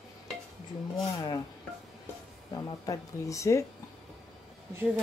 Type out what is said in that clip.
Du moins dans ma pâte brisée. Je vais